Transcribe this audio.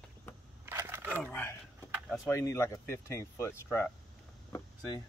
All right. That's why you need like a 15-foot strap. See?